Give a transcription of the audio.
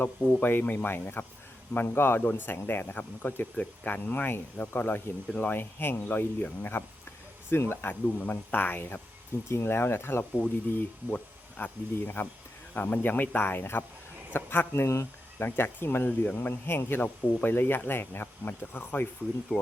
เราปูไปใหม่ ๆ นะครับ มันก็โดนแสงแดดนะครับ มันก็จะเกิดการไหม้แล้วก็เราเห็นเป็นรอยแห้งรอยเหลืองนะครับ ซึ่งอาจดูเหมือนมันตายครับ จริงๆแล้วเนี่ยถ้าเราปูดีๆบดอัดดีๆนะครับ มันยังไม่ตายนะครับ สักพักหนึ่งหลังจากที่มันเหลืองมันแห้งที่เราปูไประยะแรกนะครับ มันจะค่อยๆฟื้นตัว